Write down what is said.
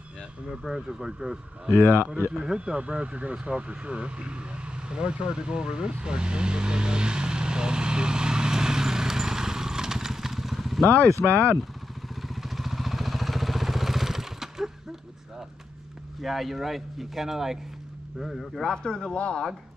Yeah. And that branch is like this. Yeah. But if you hit that branch, you're going to stop for sure. And I tried to go over this section, but then that Nice, man. Good stuff. Yeah, you're right. You kind of like, Yeah, you're after the log.